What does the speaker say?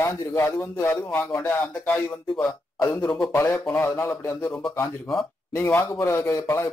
காஞ்சிருக்கும். அது வந்து அதுவும் வாங்க வேண்டாம். அந்த காய் வந்து அது வந்து ரொம்ப பழைய பழம், அதனால அப்படி வந்து ரொம்ப காஞ்சிருக்கும். நீங்க வாங்க போற பழம்.